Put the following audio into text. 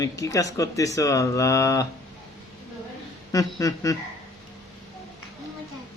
কি কাজ করতেছো আল্লাহ?